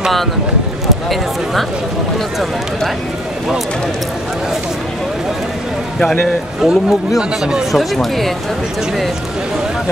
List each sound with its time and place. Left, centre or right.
6.6 s speech: centre
7.7 s speech: centre